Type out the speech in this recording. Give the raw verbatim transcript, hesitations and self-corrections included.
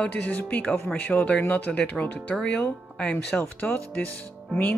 This is a peek over my shoulder, not a literal tutorial. I am self-taught. This means